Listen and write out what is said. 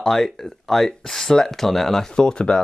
I slept on it and I thought about